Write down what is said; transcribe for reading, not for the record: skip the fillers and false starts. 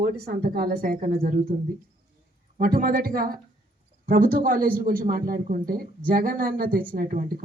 కోటి సంతకాల సేకరణ జరుగుతుంది. మొట్టమొదటిగా ప్రభుత్వ కాలేజీల గురించి మాట్లాడుకుంటే జగన్ అన్న తెచ్చినటువంటి.